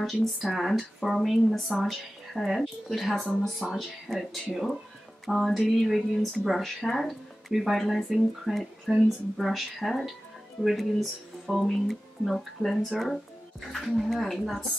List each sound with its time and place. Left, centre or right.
0.0 s speech: centre